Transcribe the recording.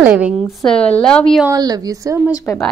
Living. So love you all, love you so much, bye bye.